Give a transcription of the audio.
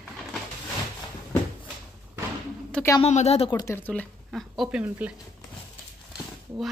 ತುಕೆ ಅಮ್ಮ ಮದಾದ ಕೊಡ್ತಿರ್ತುಲೆ. ಹಾಂ, ಓಪಿ ಮನ್ಪ್ಲೆ.